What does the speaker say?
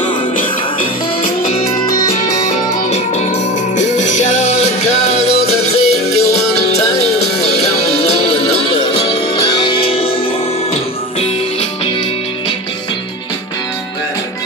On high. In the shadow of the cargoes, I take you one time. We're counting all the numbers down to the waterline. Well,